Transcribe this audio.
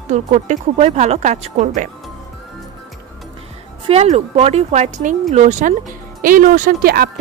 দূর করতে খুবই ভালো কাজ করবে। Fair look body whitening lotion, এই লোশনটি আপনার